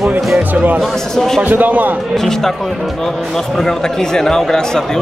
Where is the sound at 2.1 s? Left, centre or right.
Centre.